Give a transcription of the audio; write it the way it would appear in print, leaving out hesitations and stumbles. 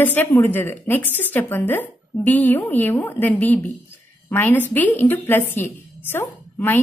இந்த ஸ்டெப் முடிஞ்சது. Next step வந்து பியும் ஏவும், then BB, minus B into plus A. So.